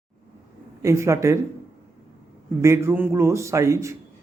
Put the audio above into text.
এই ফ্ল্যাটের বেডরুমগুলোর সাইজ।